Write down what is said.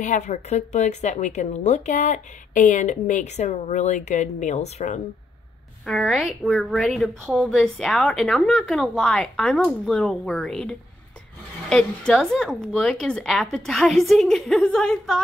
Have her cookbooks that we can look at and make some really good meals from. All right, we're ready to pull this out, and I'm not gonna lie, I'm a little worried. It doesn't look as appetizing as I thought.